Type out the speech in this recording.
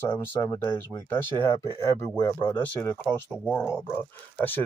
7 days a week. That shit happen everywhere, bro. That shit across the world, bro. That shit.